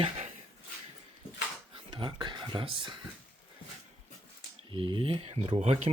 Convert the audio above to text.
Так, раз. І друга кімната.